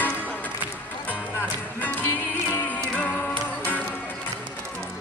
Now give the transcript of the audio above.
마음은 뒤로.